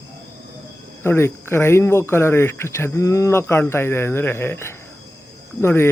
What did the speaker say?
ನೋಡಿ, rainbow colour ಎಷ್ಟು ಚೆನ್ನಾಗಿ ಕಾಣ್ತಾ ಇದೆ ಅಂದರೆ ನೋಡಿ.